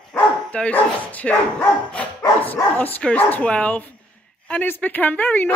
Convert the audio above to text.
Dozer's 2, Oscar is 12, and it's become very